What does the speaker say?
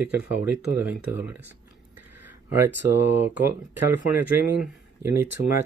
Sticker favorito de $20. Alright, so California Dreaming, you need to match.